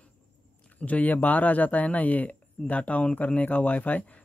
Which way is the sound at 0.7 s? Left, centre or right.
Left.